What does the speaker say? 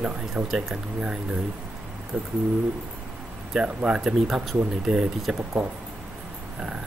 ເນາະ ໃຫ້ເຂົ້າໃຈກັນງ່າຍໆເລີຍ ກໍຄືຈະວ່າຈະມີພາກສ່ວນໃດແດ່ທີ່ຈະປະກອບ.